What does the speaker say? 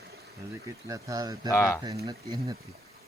હજી કેટલા થાય નક્કી નથી.